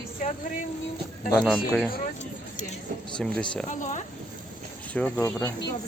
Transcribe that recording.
50 гривень. Бананкою. 70. Все добре.